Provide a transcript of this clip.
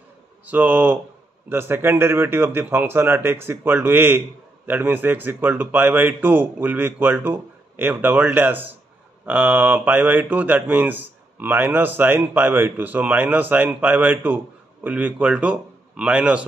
So the second derivative of the function at x equal to a, that means x equal to pi by 2, will be equal to f double dash pi by 2, that means minus sin pi by 2. So minus sin pi by 2 will be equal to minus.